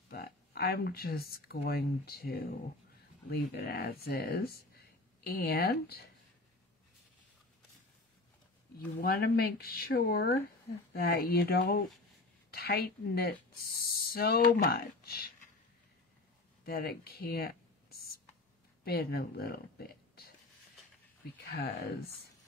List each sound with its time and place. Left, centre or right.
0.1 s speech: left
8.7 s speech: left
16.6 s speech: left
17.9 s a sound: left
18.9 s speech: left
21.5 s speech: left